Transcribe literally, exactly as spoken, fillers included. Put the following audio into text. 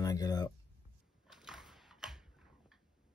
I get up.